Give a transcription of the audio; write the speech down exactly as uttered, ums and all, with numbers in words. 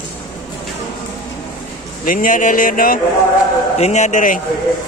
Linya dali no? Linya dire.